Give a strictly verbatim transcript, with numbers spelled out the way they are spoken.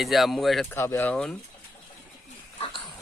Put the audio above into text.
এই যে আম্মু এটা খাবে এখন।